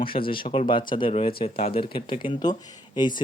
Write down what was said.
যে সকল বাচ্চাদের রয়েছে তাদের ক্ষেত্রে কিন্তু এই।